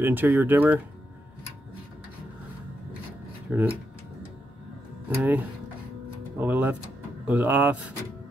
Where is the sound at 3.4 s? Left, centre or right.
Centre.